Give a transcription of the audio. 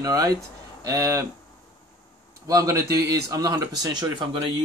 Alright, what I'm going to do is, I'm not 100% sure if I'm going to